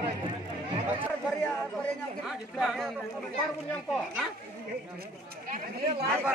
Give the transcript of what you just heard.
ᱵᱟᱨᱭᱟ, ᱵᱟᱨᱭᱟ ᱧᱟᱢ ᱠᱮᱫᱟ᱾